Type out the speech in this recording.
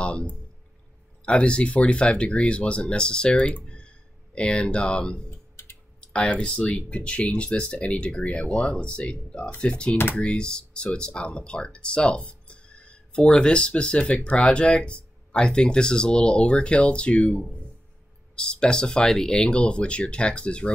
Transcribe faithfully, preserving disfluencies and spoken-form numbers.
Um, obviously forty-five degrees wasn't necessary, and um, I obviously could change this to any degree I want. Let's say uh, fifteen degrees, so it's on the part itself. For this specific project, I think this is a little overkill to specify the angle of which your text is rotated.